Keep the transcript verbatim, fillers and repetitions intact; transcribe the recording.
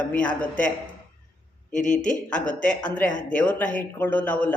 ಕಮ್ಮಿ ಆಗುತ್ತೆ, ಈ ರೀತಿ ಆಗುತ್ತೆ. ಅಂದರೆ ದೇವ್ರನ್ನ ಇಟ್ಕೊಂಡು ನಾವು.